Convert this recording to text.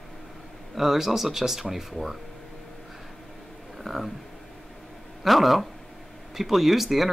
There's also Chess24. I don't know. People use the